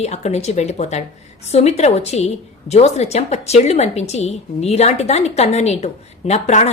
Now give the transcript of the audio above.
అక్కడి నుంచి వెళ్ళిపోతాడు. సుమిత్ర వచ్చి జ్యోత్స్న చెంప చెళ్ళు మనిపించి, నీలాంటి దాన్ని కన్నానేంటో, నా ప్రాణాలు.